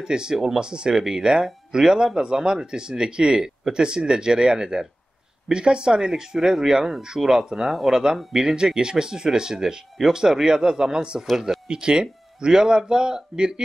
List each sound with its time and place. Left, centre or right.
0.0 s speech: centre